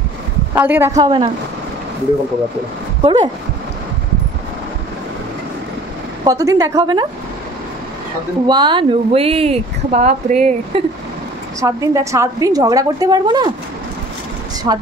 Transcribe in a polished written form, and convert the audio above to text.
কাল থেকে দেখা হবে না। ভিডিও কল করবে? করবে? কতদিন দেখা হবে না? 1 উইক। বাপ রে, 7 দিন। দেখ, 7 দিন ঝগড়া করতে পারবো না। 7।